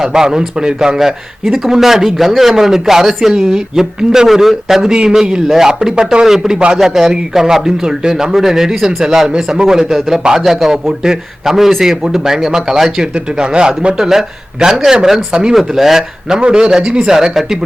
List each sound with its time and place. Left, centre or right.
0.0 s speech: centre
16.4 s speech: right